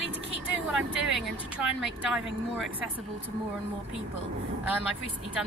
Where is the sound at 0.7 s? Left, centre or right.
Centre.